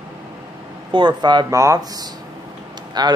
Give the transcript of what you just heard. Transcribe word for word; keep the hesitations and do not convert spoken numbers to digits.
Four or five moths out.